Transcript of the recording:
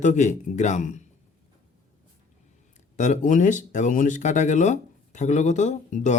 কি গ্রাম। তাহলে 19 এবং 19 কাটা গেল, থাকলো কত?